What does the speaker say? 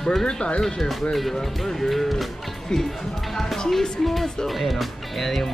Burger tayo, syempre, di ba? Burger. Chismoso. Ayan o. Ayan yung